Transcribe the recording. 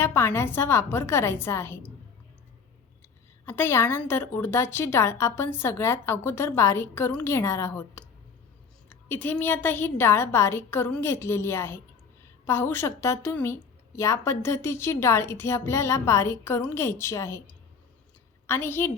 पाण्याचा वापर करायचा आहे. आता यानंतर उडदाची डाळ आपण सगळ्यात अगोदर बारीक करून घेणार आहोत. इथे मी आता ही डाळ बारीक करून घेतलेली आहे. पाहू शकता तुम्ही, या पद्धतीची डाळ इथे आपल्याला बारीक करून घ्यायची आहे आणि ही.